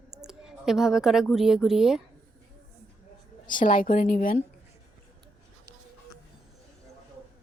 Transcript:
এভাবে করে ঘুরিয়ে ঘুরিয়ে সেলাই করে নেবেন।